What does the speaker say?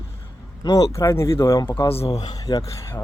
Ну, крайнє відео я вам показував, як.